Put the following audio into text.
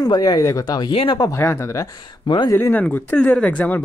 ಭಯ ಇದೆ ಗೊತ್ತಾ? ಏನಪ್ಪ ಭಯ ಅಂತಂದರೆ, ಮನೋಜ್ ಎಲ್ಲಿ ನನಗೆ ಗೊತ್ತಿಲ್ಲದೆ ಇರೋದು ಎಕ್ಸಾಮಲ್ಲಿ.